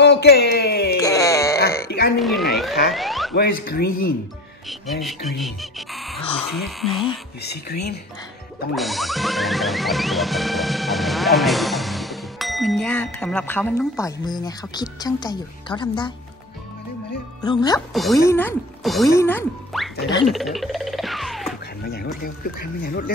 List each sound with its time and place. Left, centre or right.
0.0 s a sound: left
0.9 s wail: centre
1.9 s a sound: left
2.1 s a sound: centre
3.3 s speech: left
5.0 s speech: centre
6.5 s music: centre
7.7 s speech: left
8.7 s music: centre
17.4 s speech: centre
17.9 s music: centre
21.8 s speech: left